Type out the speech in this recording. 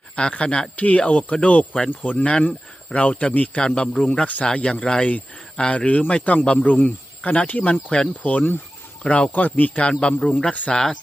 ขณะที่อะโวคาโดแขวนผลนั้น เราจะมีการบำรุงรักษาอย่างไรหรือไม่ต้องบำรุง ขณะที่มันแขวนผล เราก็มีการบำรุงรักษา